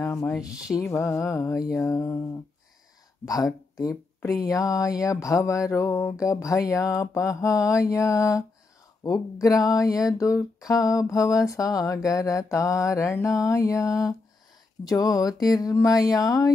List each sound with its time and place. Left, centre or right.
0.0 s speech: left
0.4 s speech: centre
0.8 s music: left
3.3 s a sound: left